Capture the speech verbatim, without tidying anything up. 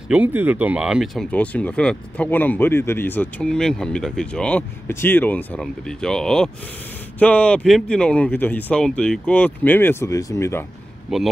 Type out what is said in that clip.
용띠들도 마음이 참 좋습니다. 그러나 타고난 머리들이 있어 총명합니다. 그죠? 지혜로운 사람들이죠. 자, 뱀띠는 오늘 그죠? 이사온도 있고 매매수도 있습니다. 뭐.